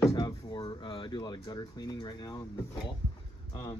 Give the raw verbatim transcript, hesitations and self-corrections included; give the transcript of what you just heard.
Have for uh, I do a lot of gutter cleaning right now in the fall. Um,